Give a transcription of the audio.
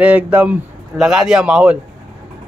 एकदम लगा दिया माहौल।